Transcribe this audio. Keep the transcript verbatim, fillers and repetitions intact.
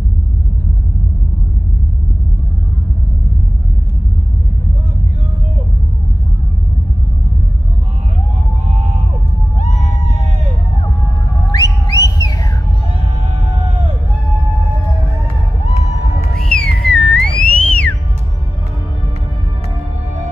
(no speech)